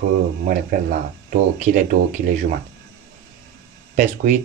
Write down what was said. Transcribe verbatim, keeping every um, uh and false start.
Mă refer la două kilograme, două kilograme jumate. Pescuit.